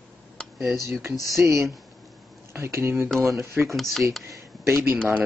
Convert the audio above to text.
As you can see, I can even go on the frequency baby monitor.